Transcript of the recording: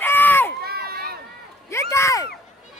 Jete!